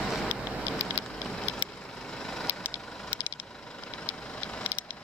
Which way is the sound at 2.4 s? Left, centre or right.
Right.